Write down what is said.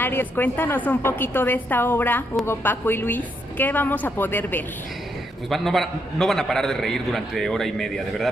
Cuéntanos un poquito de esta obra, Hugo, Paco y Luis. ¿Qué vamos a poder ver? Pues no van a parar de reír durante hora y media, de verdad.